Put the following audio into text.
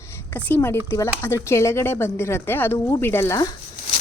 ಕಸಿ ಮಾಡಿರ್ತೀವಲ್ಲ, ಅದ್ರ ಕೆಳಗಡೆ ಬಂದಿರುತ್ತೆ, ಅದು ಹೂ ಬಿಡಲ್ಲ.